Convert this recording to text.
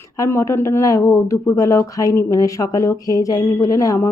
আর মটনটা না ও দুপুরবেলাও খায়নি, মানে সকালেও খেয়ে যায়নি বলে না আমার।